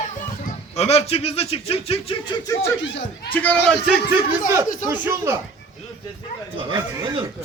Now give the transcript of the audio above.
Ömer çık hızlı çık çık çık çık çık çık çık. Güzel. Çık aradan çık çık hızlı. Koş yolla. Ulan hadi oğlum.